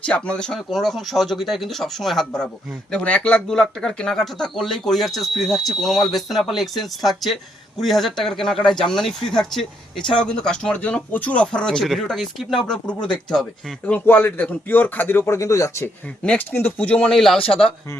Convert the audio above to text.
আপনাদের সঙ্গে কোনো রকম সহযোগিতায় কিন্তু সবসময় হাত বাড়াবো। দেখুন, 1 লাখ 2 লাখ টাকার কেনাকাটা করলেই কোরিয়ার চার্জ ফ্রি থাকছে, কোনো মাল বেচতে না পারলে এক্সচেঞ্জ থাকছে, 20,000 টাকার কেনাকাটায় জামদানি ফ্রি থাকছে। এছাড়াও কিন্তু কাস্টমারের জন্য প্রচুর অফার রয়েছে। ভিডিওটাকে স্কিপ না করে পুরোপুরি দেখতে হবে। দেখুন কোয়ালিটি দেখুন, পিওর খাদির উপরে কিন্তু যাচ্ছে। নেক্সট কিন্তু পুজো মানেই লাল সাদা।